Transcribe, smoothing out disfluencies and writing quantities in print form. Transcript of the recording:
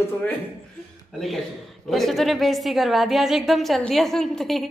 तुम्हें। अरे कैसे कैसे तूने बेइज्जती करवा दी आज, एकदम चल दिया सुनते ही।